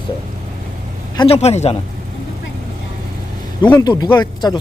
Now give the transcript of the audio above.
한정판이잖아. 한정판입니다. 요건 또 누가 짜줬어요?